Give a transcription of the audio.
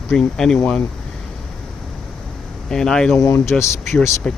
Bring anyone, and I don't want just pure